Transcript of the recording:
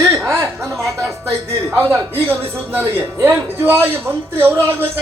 ನನ್ನ ಮಾತಾಡಿಸ್ತಾ ಇದ್ದೀರಿ. ಹೌದೌದು. ಈಗ ಅನಿಸುವುದು ನನಗೆ ಏನು? ನಿಜವಾಗಿ ಮಂತ್ರಿ ಅವರಾಗ್ಬೇಕಾ.